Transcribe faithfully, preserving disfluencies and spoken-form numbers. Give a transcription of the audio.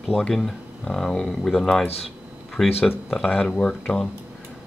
Plugin uh, with a nice preset that I had worked on.